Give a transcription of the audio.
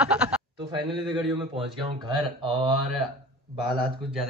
तो फाइनली दगड़ियों में पहुंच गया हूँ घर और बाल आज कुछ ज़्यादा।